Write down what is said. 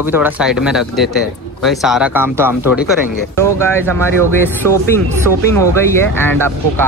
भी थोड़ा साइड में रख देते हैं भाई, सारा काम तो हम थोड़ी करेंगे। तो गाइस हमारी हो गई सोपिंग हो गई है। एंड आपको